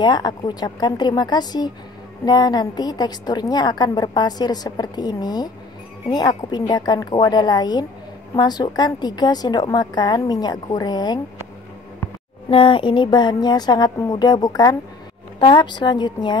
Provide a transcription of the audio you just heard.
Ya, aku ucapkan terima kasih. Nah, nanti teksturnya akan berpasir seperti ini. Ini aku pindahkan ke wadah lain. Masukkan 3 sendok makan minyak goreng. Nah, ini bahannya sangat mudah bukan? Tahap selanjutnya